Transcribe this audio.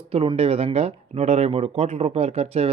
వస్తువులు ఉండే విధంగా 163 కోట్ల రూపాయలు ఖర్చు అయ్యే.